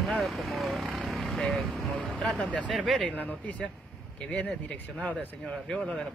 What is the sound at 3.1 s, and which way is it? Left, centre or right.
Speech, left.